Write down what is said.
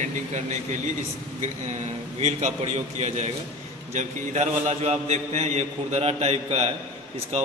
Grinding करने के लिए इस व्हील का प्रयोग किया जाएगा। जबकि इधर वाला जो आप देखते हैं ये खुरदरा टाइप का है, इसका।